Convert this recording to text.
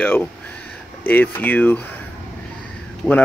If you, when I